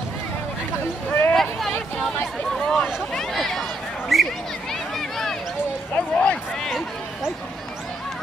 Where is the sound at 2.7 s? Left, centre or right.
Centre.